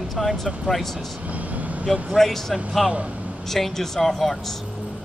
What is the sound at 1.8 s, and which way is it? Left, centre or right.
Speech, centre.